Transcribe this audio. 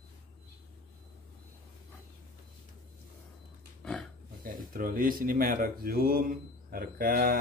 Pakai hidrolis, ini merek Zoom, harga